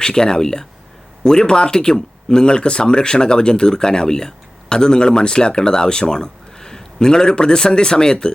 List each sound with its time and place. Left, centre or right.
0.0 s speech: centre